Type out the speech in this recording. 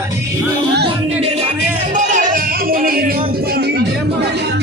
గుండెల నిలపర రాముని రూపం.